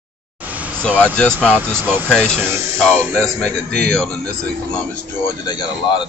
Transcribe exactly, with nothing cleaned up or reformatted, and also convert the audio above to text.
So I just found this location called Let's Make a Deal, and this is in Columbus, Georgia. They got a lot of